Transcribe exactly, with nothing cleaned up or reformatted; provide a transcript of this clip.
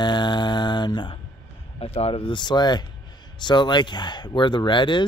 I thought of the sleigh. So like where the red is,